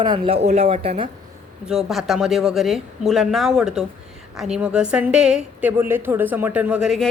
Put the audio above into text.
आणला ओला वाटाणा, जो भातामध्ये वगैरे मुलांना आवडतो. आणि मग संडे ते बोलले थोडंसं मटण वगैरे घ्यायचं.